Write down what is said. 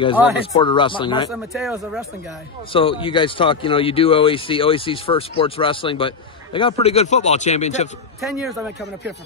You guys love the sport of wrestling, right? My son Mateo's a wrestling guy. So you guys talk, you know, you do OAC, OAC's first sports wrestling, but they got pretty good football championships. 10 years I've been coming up here for